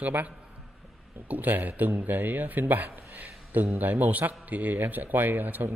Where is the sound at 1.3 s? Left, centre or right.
Right.